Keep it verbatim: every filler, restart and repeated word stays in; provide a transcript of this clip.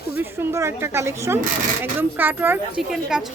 খুবই সুন্দর একটা কালেকশন, একদম কাটওয়ার্ক চিকেন কাজ।